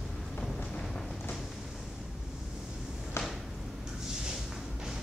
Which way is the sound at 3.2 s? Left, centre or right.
Left.